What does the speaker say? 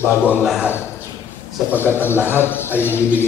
Bago ang lahat, sapagkat ang lahat ay ibibigay.